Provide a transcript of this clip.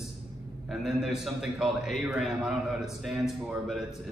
And then there's something called ARAM. I don't know what it stands for, but it's